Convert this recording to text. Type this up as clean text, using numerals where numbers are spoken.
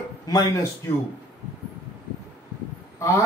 minus Q. R.